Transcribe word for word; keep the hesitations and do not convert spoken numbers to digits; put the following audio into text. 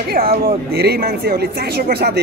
के अब धेरै मान्छेहरूले चासोको साथ।